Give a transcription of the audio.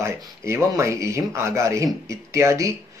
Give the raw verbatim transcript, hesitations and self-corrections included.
है। एवं मही इहिम आगारिहिम इत्यादि।